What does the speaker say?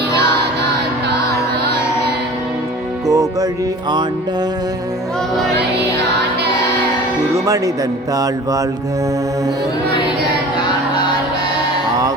கோகழி ஆண்ட குருமனிதன் தாழ்வாழ்க.